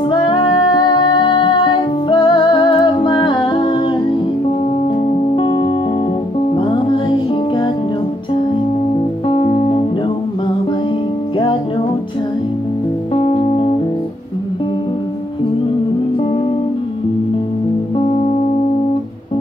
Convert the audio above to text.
Life of mine, Mama ain't got no time. No, Mama ain't got no time. Mm-hmm.